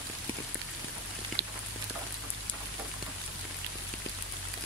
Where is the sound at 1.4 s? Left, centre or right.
Right.